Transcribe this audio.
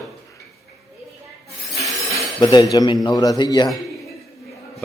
બધા જમીન નવરા થઈ ગયા.